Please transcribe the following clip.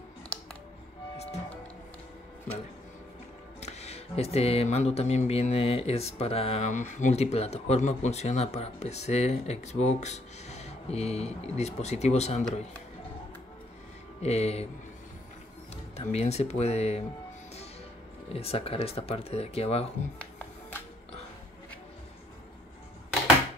Vale. Este mando también viene, es para multiplataforma, funciona para PC, Xbox y dispositivos Android. También se puede sacar esta parte de aquí abajo.